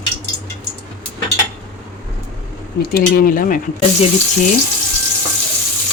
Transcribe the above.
আমি তেল দিয়ে নিলাম, এখন পেঁয়াজ দিয়ে দিচ্ছি।